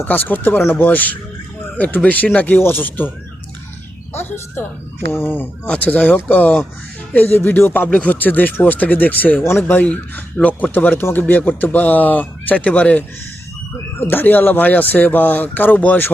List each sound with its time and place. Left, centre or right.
0.0 s speech: left
2.6 s speech: left
4.1 s speech: left
5.8 s speech: left
7.3 s speech: left
9.4 s speech: left
9.6 s speech: left
14.0 s speech: left